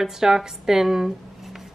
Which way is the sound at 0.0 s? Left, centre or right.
Centre.